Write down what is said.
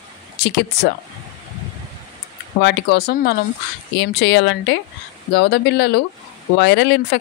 చికిత్స వాటి కోసం మనం ఏం చేయాలంటే గవదబిళ్ళలు వైరల్.